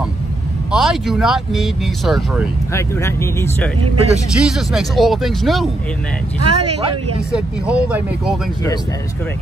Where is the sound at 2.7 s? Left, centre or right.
Centre.